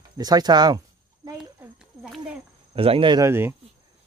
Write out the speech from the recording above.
Đi sách sao? Đây, ở rãnh đây. Ở rãnh đây thôi gì?